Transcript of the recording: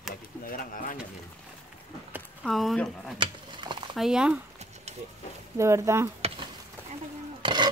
Aquí está una gran araña, miren. ¿A dónde? Gran araña. Allá. Sí. De verdad.